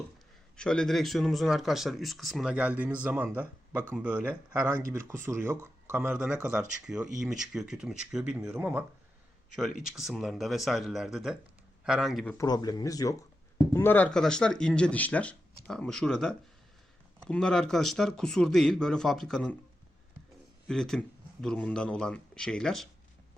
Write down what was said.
Şöyle direksiyonumuzun arkadaşlar üst kısmına geldiğimiz zaman da bakın böyle herhangi bir kusuru yok. Kamerada ne kadar çıkıyor, iyi mi çıkıyor, kötü mü çıkıyor bilmiyorum ama şöyle iç kısımlarında vesairelerde de herhangi bir problemimiz yok. Bunlar arkadaşlar ince dişler. Tamam mı? Şurada. Bunlar arkadaşlar kusur değil. Böyle fabrikanın üretim durumundan olan şeyler.